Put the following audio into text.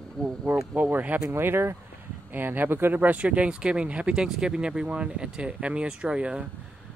What we're having later. And have a good rest of your Thanksgiving. Happy Thanksgiving, everyone. And to Emmy Estrella.